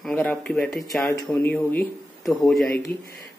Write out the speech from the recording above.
अगर आपकी battery charge होनी होगी तो हो जाएगी।